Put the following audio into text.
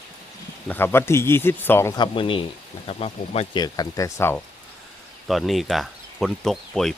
นะครับ วันที่ 22 ครับมื้อนี้นะครับ มาพบมาเจอกันแต่เช้า ตอนนี้ก็ฝนตกโปรย